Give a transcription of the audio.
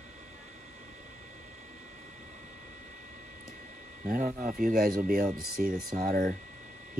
I don't know if you guys will be able to see the solder.